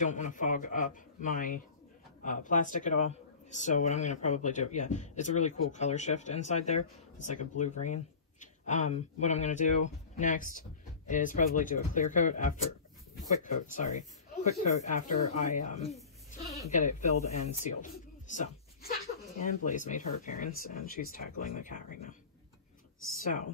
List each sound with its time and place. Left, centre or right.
0.0 s speech: left
17.6 s a sound: left
19.4 s speech: left